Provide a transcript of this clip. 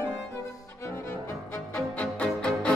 (no speech)